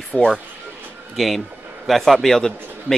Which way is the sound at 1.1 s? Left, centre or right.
Centre.